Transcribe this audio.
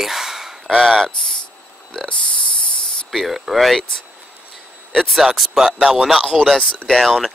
That's the spirit, right? It sucks, but that will not hold us down.